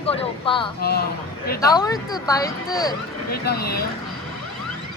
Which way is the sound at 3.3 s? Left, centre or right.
Left.